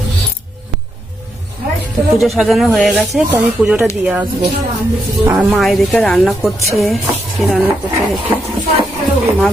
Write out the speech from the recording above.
তো পুজো সাজানো হয়ে গেছে, তো আমি পুজোটা দিয়ে আসবো। আর মা এদিকে রান্না করছে, কি রান্না করছে দেখি। মা।